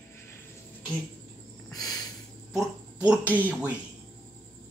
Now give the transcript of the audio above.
¿Qué? ¿Por qué, güey?